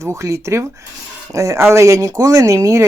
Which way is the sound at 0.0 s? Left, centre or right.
Right.